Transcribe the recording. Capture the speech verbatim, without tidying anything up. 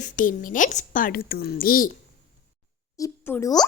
Fifteen minutes పడుతుంది. ఇప్పుడు.